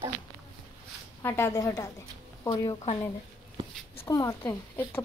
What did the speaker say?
हटा दे हटा दे, ओरियो खाने दे। इसको मारते हैं एक।